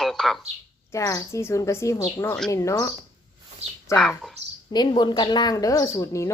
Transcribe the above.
6ครับ จ้า40กับ46เนาะเน้นเนาะ จ้า เน้นบนกันล่างเด้อสูตรนี้เนาะ